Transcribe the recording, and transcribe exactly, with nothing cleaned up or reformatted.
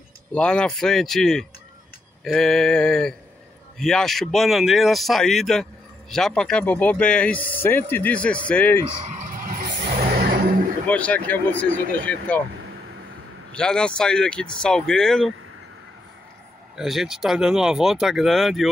Lá na frente é Riacho Bananeira, saída já para Cabrobó B R cento e dezesseis. Vou mostrar aqui a vocês onde a gente tá. Já na saída aqui de Salgueiro, a gente tá dando uma volta grande.